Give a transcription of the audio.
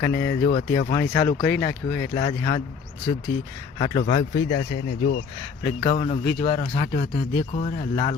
અને જો અત્યારે પાણી ચાલુ કરી નાખ્યું એટલે આજે સાંજ સુધી આટલો ભાગ પી જશે. અને જો આપણે ઘઉંનો બીજવારો છાંટ્યો તો દેખો ને લાલ.